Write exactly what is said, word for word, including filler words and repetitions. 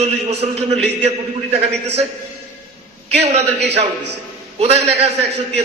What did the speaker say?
চল্লিশ বছরের জন্য লিজ দিয়ে কোটি কোটি টাকা নিতেছে? কে ওনাদেরকে এই সাহস দিছে? কোথায় লেখা আছে একশো?